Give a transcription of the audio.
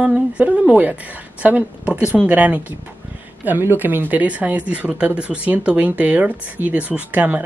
Pero no me voy a quejar, ¿saben? Porque es un gran equipo. A mí lo que me interesa es disfrutar de sus 120 Hz y de sus cámaras.